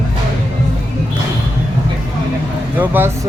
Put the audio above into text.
जवळपास.